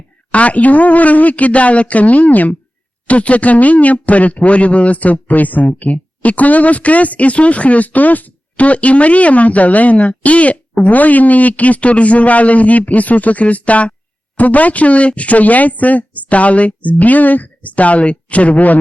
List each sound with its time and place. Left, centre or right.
0.3 s speech: left